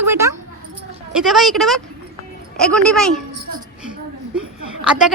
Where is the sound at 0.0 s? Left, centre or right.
Centre.